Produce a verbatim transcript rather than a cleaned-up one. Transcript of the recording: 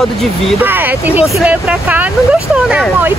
De vida. É, tem gente você... que veio pra cá e não gostou, né, é. Amor? E